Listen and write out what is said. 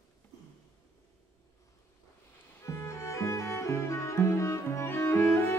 (no speech)